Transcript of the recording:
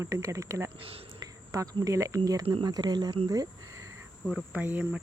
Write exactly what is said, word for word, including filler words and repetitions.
மட்டும் கிடைக்கல, பார்க்க முடியலை. இங்கேருந்து மதுரையிலேருந்து ஒரு பையன் மட்டும்.